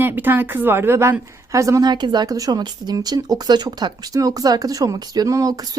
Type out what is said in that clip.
Bir tane kız vardı ve ben her zaman herkesle arkadaş olmak istediğim için o kıza çok takmıştım ve o kıza arkadaş olmak istiyordum ama o kız